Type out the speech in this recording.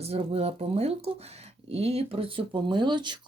Зробила помилку, і про цю помилочку.